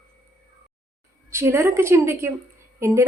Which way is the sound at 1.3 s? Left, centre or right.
Right.